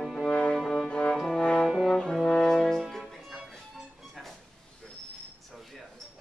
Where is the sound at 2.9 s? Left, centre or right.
Centre.